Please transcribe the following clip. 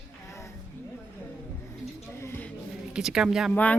กิจกรรมยามว่าง